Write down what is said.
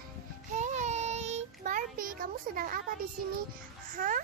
Hey, Barbie, kamu sedang apa di sini? Hah?